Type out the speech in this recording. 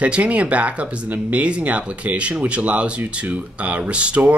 Titanium Backup is an amazing application which allows you to restore